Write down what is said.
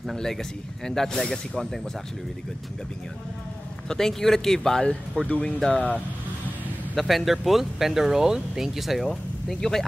Ng Legacy. And that Legacy content was actually really good yung gabing yon. So thank you ulit kay Val for doing the fender pull, fender roll. Thank you sa'yo. Thank you kay